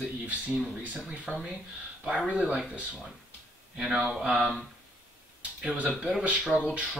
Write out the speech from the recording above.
That you've seen recently from me, but I really like this one. You know, it was a bit of a struggle.